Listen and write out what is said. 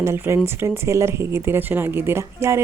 Friends ಎಲ್ಲರೂ ಹೇಗಿದ್ದೀರಾ? ಚೆನ್ನಾಗಿದ್ದೀರಾ? ಯಾರೆಲ್ಲ?